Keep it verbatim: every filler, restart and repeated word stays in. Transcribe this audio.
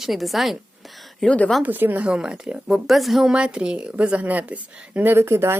Дизайн. Люди, вам потрібна геометрія, бо без геометрії ви загнетесь. Не викидайте.